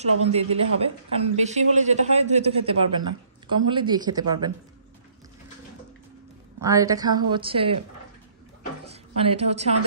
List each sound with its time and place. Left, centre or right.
0.0 s a woman's voice: centre
6.6 s a woman's voice: centre
8.8 s a sound: centre